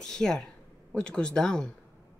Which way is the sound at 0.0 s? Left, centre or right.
Centre.